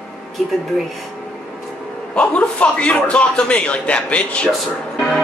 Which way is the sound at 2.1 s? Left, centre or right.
Centre.